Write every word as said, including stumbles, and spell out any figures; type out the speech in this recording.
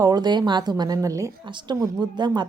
ಅವಳದೇ ಮಾತು ಮನೆಯಲ್ಲಿ, ಅಷ್ಟು ಮುದ್ದು ಮುದ್ದಾಗಿ.